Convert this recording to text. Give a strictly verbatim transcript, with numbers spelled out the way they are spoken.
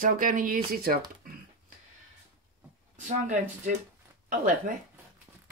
So I'm going to use it up. So I'm going to do a leopard.